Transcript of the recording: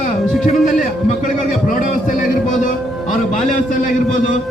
ಶಿಕ್ಷಣದಲ್ಲಿ ಮಕ್ಕಳುಗಳಿಗೆ ಪ್ರೌಢಾವಸ್ಥೆಯಲ್ಲಿ ಆಗಿರ್ಬೋದು, ಅವರ ಬಾಲ್ಯಾವಸ್ಥೆಯಲ್ಲಿ ಆಗಿರ್ಬೋದು.